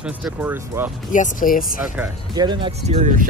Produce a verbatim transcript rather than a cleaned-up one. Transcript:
Decor as well. Yes, please. Okay. Get an exterior.